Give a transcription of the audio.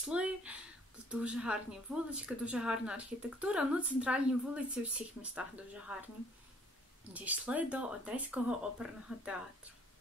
Тут дуже гарні вулички, дуже гарна архітектура. Ну, центральні вулиці у всіх містах дуже гарні. Дійшли до Одеського оперного театру.